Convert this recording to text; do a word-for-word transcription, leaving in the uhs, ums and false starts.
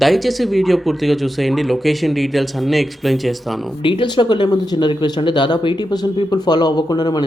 దయచేసి వీడియో పూర్తిగా చూసేయండి. లొకేషన్ డీటెయిల్స్ అన్నీ ఎక్స్ప్లెయిన్ చేస్తాను. డీటెయిల్స్లోకి వెళ్ళే ముందు చిన్న రిక్వెస్ట్ అంటే, దాదాపు eighty percent people follow అవ్వకుండానే మన.